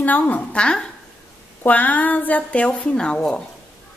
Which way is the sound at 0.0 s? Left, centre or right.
Left.